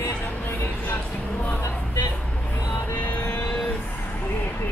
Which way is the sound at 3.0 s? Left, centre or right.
Left.